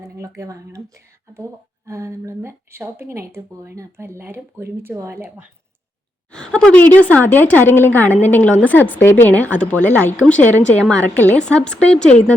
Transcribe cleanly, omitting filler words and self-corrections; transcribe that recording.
സാധനങ്ങളൊക്കെ വാങ്ങണം. അപ്പോൾ നമ്മളൊന്ന് ഷോപ്പിങ്ങിനായിട്ട് പോവുകയാണ്. അപ്പോൾ എല്ലാവരും ഒരുമിച്ച് പോകാല്ലേ, വാ. അപ്പോൾ വീഡിയോസ് ആദ്യമായിട്ട് ആരെങ്കിലും കാണുന്നുണ്ടെങ്കിൽ ഒന്ന് സബ്സ്ക്രൈബ് ചെയ്യണേ. അതുപോലെ ലൈക്കും ഷെയറും ചെയ്യാൻ മറക്കല്ലേ. സബ്സ്ക്രൈബ് ചെയ്യുന്ന